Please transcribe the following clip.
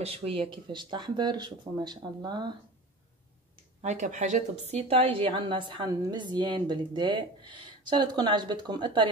شوية كيفاش تحضر، شوفوا ما شاء الله، هاكا بحاجات بسيطة يجي عندنا صحن مزيان بالكدا. ان شاء الله تكون عجبتكم الطريقة.